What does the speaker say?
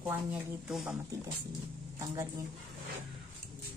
Kuha niya dito ba matigas tanggalin.